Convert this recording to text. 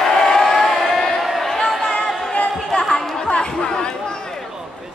希望大家今天听得还愉快。